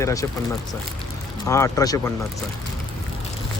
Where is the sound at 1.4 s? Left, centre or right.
Centre.